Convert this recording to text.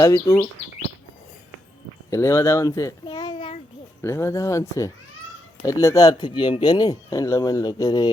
આવી તું કે લેવા જવાનું છે? લેવા જવાનું છે એટલે તાર થઈ ગઈ એમ કે નહીં, એટલે મને કરે.